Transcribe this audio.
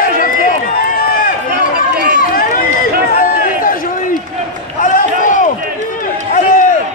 Jacob. Allez, à fond. Allez.